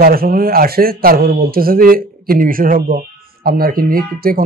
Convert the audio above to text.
সময় আসে, তারপরে বলতেছে যে কিডনি বিশেষজ্ঞ আপনার কিডনিতে কোনো।